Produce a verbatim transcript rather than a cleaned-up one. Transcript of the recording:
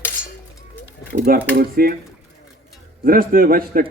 Удар по руці. Зрештою, бачите,